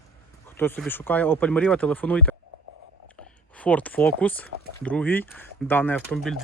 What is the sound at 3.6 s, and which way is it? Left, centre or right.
Speech, centre.